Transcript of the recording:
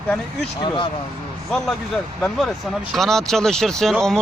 Yani 3 kilo. Allah razı olsun. Vallahi güzel. Ben var ya sana bir şey Kanat çalışırsın, Yok. Omuz.